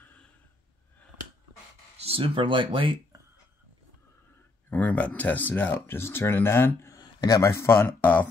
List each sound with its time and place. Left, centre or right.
2.2 s speech: right
4.6 s speech: centre
7.0 s a sound: left
7.4 s speech: left